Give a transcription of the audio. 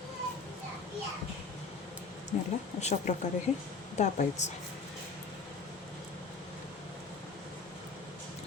याला अशा प्रकारे हे दाबायचं.